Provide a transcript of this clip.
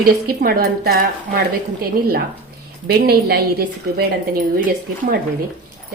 Video skip ಮಾಡುವಂತ ಮಾಡಬೇಕು ಅಂತೇನಿಲ್ಲ. ಬೆಣ್ಣೆ ಇಲ್ಲ, ಈ ರೆಸಿಪಿ ಬೇಡ ಅಂತ ನೀವು ವಿಡಿಯೋ ಸ್ಕಿಪ್ ಮಾಡಬೇಡಿ.